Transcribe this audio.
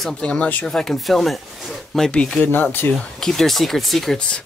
Something, I'm not sure if I can film it. Might be good not to keep their secrets secrets.